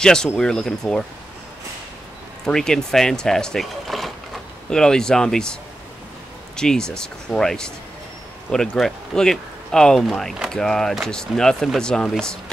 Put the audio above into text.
Just what we were looking for. Freaking fantastic. Look at all these zombies. Jesus Christ. What a great... Look at... Oh my god. Just nothing but zombies.